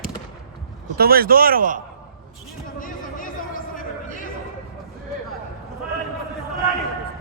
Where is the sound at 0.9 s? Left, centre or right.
Right.